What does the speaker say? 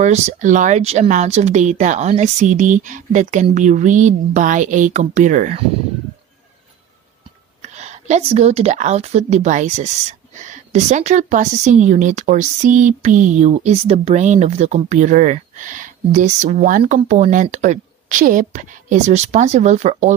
Large amounts of data on a CD that can be read by a computer. Let's go to the output devices. The Central Processing Unit, or CPU, is the brain of the computer. This one component or chip is responsible for all